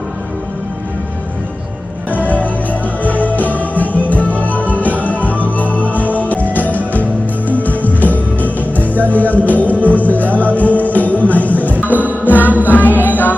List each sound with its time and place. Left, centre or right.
2.2 s music: left
11.7 s music: right